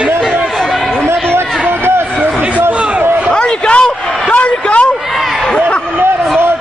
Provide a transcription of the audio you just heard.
Remember what you're going to do. There you go! There you go!